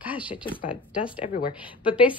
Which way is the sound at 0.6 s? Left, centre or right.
Centre.